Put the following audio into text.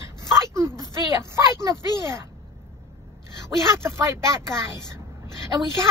Fighting the fear, fighting the fear. We have to fight back, guys. And we have